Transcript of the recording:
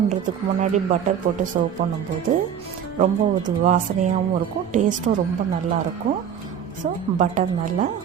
பண்ணுறதுக்கு முன்னாடி பட்டர் போட்டு சர்வ் பண்ணும்போது ரொம்ப ஒரு வாசனையாகவும் இருக்கும், டேஸ்ட்டும் ரொம்ப நல்லாயிருக்கும். ஸோ பட்டர் நல்லா.